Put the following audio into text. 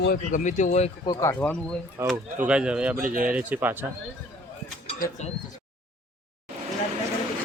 હોય કે ગમે તે હોય કે કોઈ કાઢવાનું હોય. હવ તો ગાઈઝ, હવે આપણે જઈ રહ્યા છીએ પાછા.